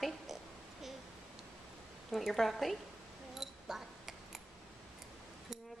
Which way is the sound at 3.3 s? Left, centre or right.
Centre.